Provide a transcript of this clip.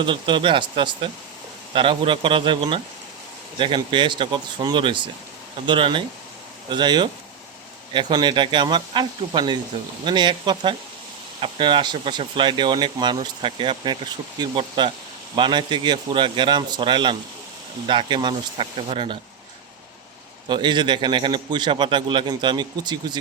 ধরতে হবে আস্তে আস্তে, তাড়াহুড়া করা যাবে না। দেখেন পেঁয়াজটা কত সুন্দর হয়েছে, সুন্দর হয় নাই? তো যাই হোক, এখন এটাকে আমার আরেকটু পানি দিতে হবে। মানে এক কথায় আপনার আশেপাশে ফ্লাইটে অনেক মানুষ থাকে, আপনি একটা শুটকির ভর্তা বানাইতে গিয়ে পুরা গ্রাম ছড়াইলাম, ডাকে মানুষ থাকতে পারে না। তো এই যে দেখেন এখানে পুঁইশা পাতাগুলা কিন্তু আমি কুচি কুচি।